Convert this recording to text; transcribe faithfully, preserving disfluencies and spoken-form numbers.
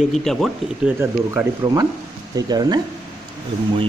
কিতাপত এইটো এটা দৰকাৰী প্ৰমাণ, সেইকাৰণে মই।